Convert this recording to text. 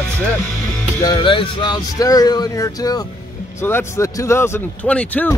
That's it. It's got a nice loud stereo in here too. So that's the 2022